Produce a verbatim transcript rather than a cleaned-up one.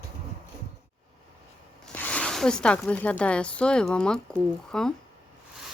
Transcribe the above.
Ось так виглядає соєва макуха.